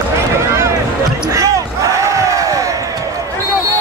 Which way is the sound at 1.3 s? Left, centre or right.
Right.